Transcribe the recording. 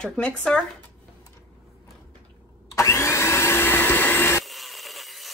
Mixer.